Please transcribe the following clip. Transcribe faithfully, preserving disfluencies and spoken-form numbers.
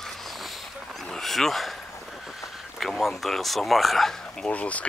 Ну все, команда Росомаха, можно сказать.